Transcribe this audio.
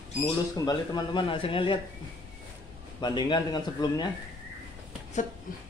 Mulus kembali teman-teman hasilnya, lihat. Bandingkan dengan sebelumnya. Set.